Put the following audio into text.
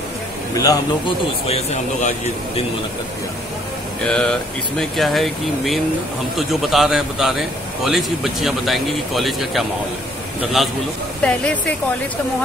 मिला हम लोग को, तो उस वजह से हम लोग आज ये दिन मुनक्कद किया। इसमें क्या है कि मेन हम तो जो बता रहे हैं, कॉलेज की बच्चियां बताएंगी कि कॉलेज का क्या माहौल है। जरनाज बोलो। पहले से कॉलेज का माहौल।